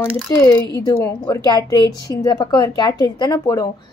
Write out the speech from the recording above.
வந்துட்டு இதுவும் ஒரு கேட்ரேஜ், இந்த பக்கம் ஒரு கேட்ரேஜ் தானே போடுவோம்.